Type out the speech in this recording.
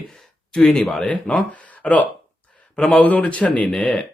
ကျွေးနေပါတယ်နော်အဲ့တော့ပထမဦးဆုံးတစ်ချက်အနေနဲ့။